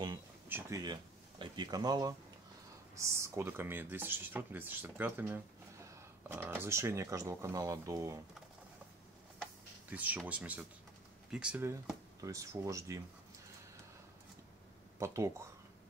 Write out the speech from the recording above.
Он 4 IP канала с кодеками 264, 265. Разрешение каждого канала до 1080 пикселей, то есть Full HD. Поток.